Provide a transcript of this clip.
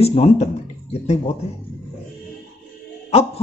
Non terminating, इतना ही बहुत है। अब।